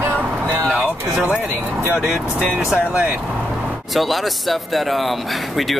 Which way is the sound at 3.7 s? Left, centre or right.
Centre.